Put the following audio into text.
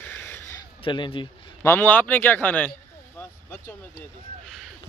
चलें जी। मामू आपने क्या खाना है? बस बच्चों में दे दो।